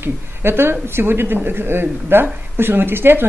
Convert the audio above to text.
Это сегодня, да, пусть он вытесняется, но